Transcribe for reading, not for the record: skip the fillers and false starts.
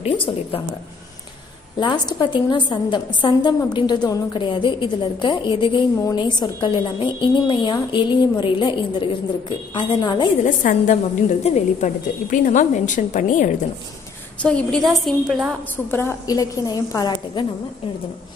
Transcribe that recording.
அப்படின்னு சொல்லியிருக்காங்க. லாஸ்ட் பார்த்தீங்கன்னா சந்தம். சந்தம் அப்படின்றது ஒன்றும் கிடையாது. இதில் இருக்க எதுகை மோனை சொற்கள் எல்லாமே இனிமையாக எளிய முறையில் இருந்திருக்கு. அதனால இதில் சந்தம் அப்படின்றது வெளிப்படுது. இப்படி நம்ம மென்ஷன் பண்ணி எழுதணும். ஸோ இப்படி தான் சிம்பிளாக சூப்பராக இலக்கிய நயம் பாராட்டுக நம்ம எழுதணும்.